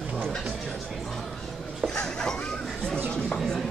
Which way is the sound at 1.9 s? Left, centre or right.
Centre.